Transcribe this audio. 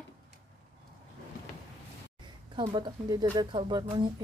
ქალბატონი დედა და ქალბატონი.